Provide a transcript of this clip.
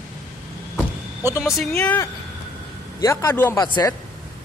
Untuk mesinnya Yaka 24Z.